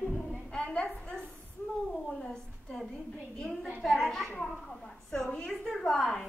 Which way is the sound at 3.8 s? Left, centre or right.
Centre.